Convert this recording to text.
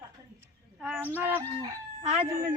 हमारा आज मैं।